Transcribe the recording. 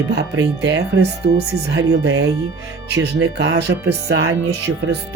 Хіба прийде Христос із Галілеї, чи ж не каже Писання, що Христос